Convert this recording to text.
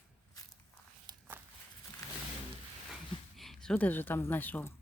Що ти вже там знайшов?